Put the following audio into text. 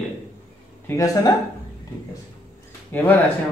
ঠিক আছে না? ঠিক আছে। এবার আসি।